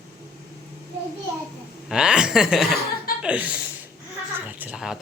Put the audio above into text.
हा, चला चला. आता.